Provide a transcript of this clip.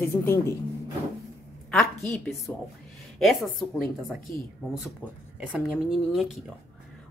Vocês entenderem. Aqui, pessoal, essas suculentas aqui, vamos supor, essa minha menininha aqui, ó.